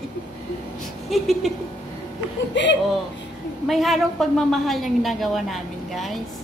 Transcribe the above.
Oh, may halong pagmamahal yung ginagawa namin, guys.